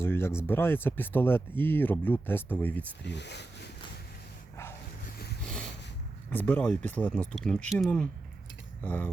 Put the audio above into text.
Як збирається пістолет, і роблю тестовий відстріл. Збираю пістолет наступним чином.